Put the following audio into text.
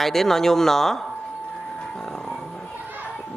ទេណោះញោមណោះ។